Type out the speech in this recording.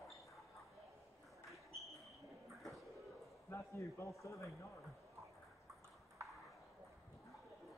Matthew, ball serving, no.